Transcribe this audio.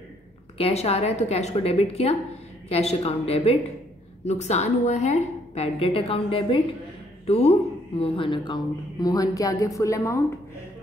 Cash आ रहा है तो कैश को डेबिट किया, cash account debit. नुकसान हुआ है, bad debt account debit to Mohan account, Mohan के आगे फुल अमाउंट।